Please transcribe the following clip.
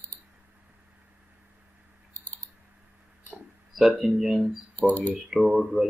Search engines for your store,